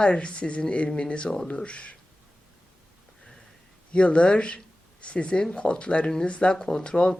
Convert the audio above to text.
Sizin ilminiz olur. Yılır sizin kodlarınızla kontrol.